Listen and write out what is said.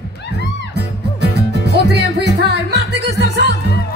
Återigen på gitarr, Matte Gustafsson!